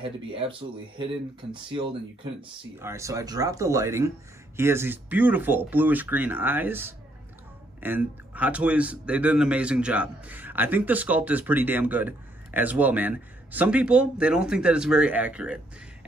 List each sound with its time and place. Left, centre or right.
0.0 s a man's voice: right; by 15.6 s centre